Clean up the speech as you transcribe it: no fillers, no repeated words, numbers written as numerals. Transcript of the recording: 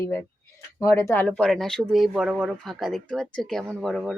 ঘরে তো আলো পড়ে না, শুধু এই বড় বড় ফাঁকা দেখতে পাচ্ছ কেমন বড় বড়।